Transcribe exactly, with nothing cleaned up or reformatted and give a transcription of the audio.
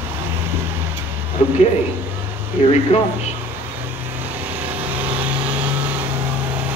Okay, here he comes.